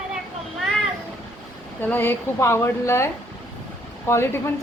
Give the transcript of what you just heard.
त्याला हे खूप आवडलं आहे. क्वालिटी पण.